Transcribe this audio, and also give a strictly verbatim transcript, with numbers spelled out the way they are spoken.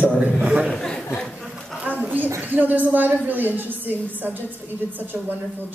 Sorry. Um, we, you know, there's a lot of really interesting subjects, but you did such a wonderful